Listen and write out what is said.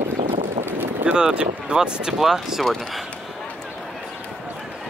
Где-то 20 тепла сегодня.